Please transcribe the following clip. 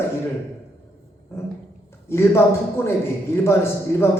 일을. 응? 일반 품꾼에 비해 일반.